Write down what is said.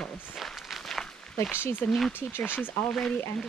Like, she's a new teacher. She's already ended.